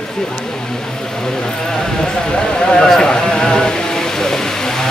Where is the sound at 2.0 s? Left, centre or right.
Left.